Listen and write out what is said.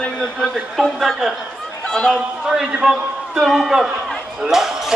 29, Tom Dekker. En dan nog eentje van De Hoeper. Lars.